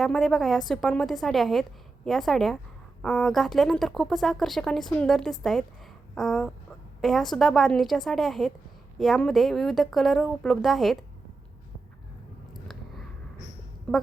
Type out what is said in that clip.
यामध्ये बघा, या शिफॉनमध्ये साड्या आहेत. या साड्या घातल्यानंतर खूपच आकर्षक आणि सुंदर दिसत आहेत. ह्यासुद्धा बांधणीच्या साड्या आहेत. यामध्ये विविध कलर उपलब्ध आहेत. बघा.